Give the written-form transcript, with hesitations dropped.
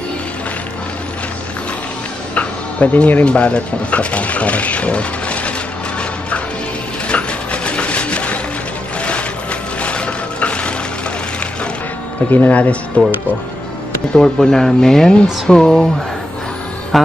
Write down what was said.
Pwede niyo rin balot yung isa pa para sure. Lagyan na natin sa turbo. Turbo namin. So,